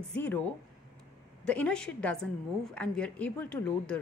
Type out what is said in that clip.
0, the inner sheet doesn't move and we are able to load the